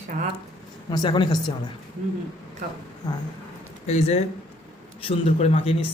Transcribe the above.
স্বাদ। মনে হচ্ছে এখনই খাচ্ছি আমরা। হুম হুম খাও। হ্যাঁ, এই যে সুন্দর করে মাখিয়ে নিচ্ছি।